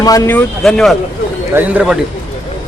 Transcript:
मान न्यूज. धन्यवाद. राजेंद्र पाटील.